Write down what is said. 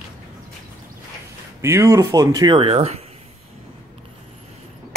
Beautiful interior.